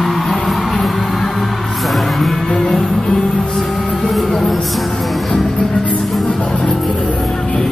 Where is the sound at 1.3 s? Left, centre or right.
Centre.